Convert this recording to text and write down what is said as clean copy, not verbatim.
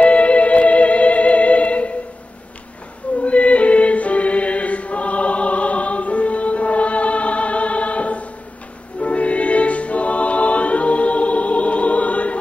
Which is come to pass, which the Lord